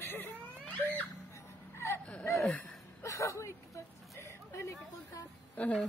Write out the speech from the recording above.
Oh my God. Ano ka punta?